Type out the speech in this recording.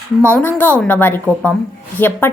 మౌనంగా ఉన్నవారి కోపం.